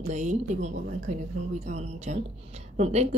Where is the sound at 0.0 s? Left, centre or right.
Right.